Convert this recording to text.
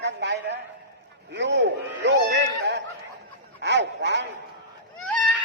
ข้างในนะ ลู่วิ่งนะ เอาฟัง